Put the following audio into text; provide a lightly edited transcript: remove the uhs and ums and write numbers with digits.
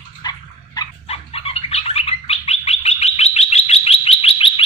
(no speech)